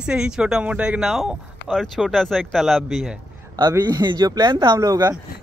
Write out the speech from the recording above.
ऐसे ही छोटा मोटा एक नाव और छोटा सा एक तालाब भी है। अभी जो प्लान था हम लोगों का।